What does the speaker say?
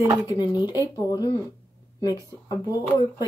Then you're going to need a bowl to mix, a bowl or plate.